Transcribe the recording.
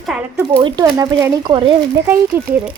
സ്ഥലത്ത് പോയിട്ട് വന്നപ്പോഴാണ് ഈ കൊറിയർ എന്റെ കയ്യിൽ കിട്ടിയത്.